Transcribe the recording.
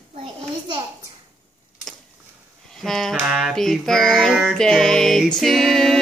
What is it? Happy birthday to